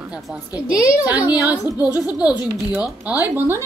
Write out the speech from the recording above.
Ya basketbolcu. Değil o Sen niye zaman. futbolcu futbolcuyum diyor. Ay bana ne?